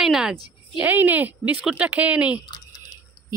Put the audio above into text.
নাচ, এই নে বিস্কুটটা খেয়ে নে।